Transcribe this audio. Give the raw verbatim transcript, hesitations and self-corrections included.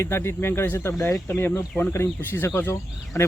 રીતના ટ્રીટમેન્ટ કરે છે, તમે ડાયરેક્ટ તમે એમનો ફોન કરીને પૂછી શકો છો અને.